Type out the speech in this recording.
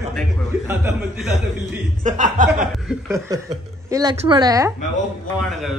देखो। आधा मस्जिद आधा बिल्ली। ये लक्ष्मण है। मैं वो।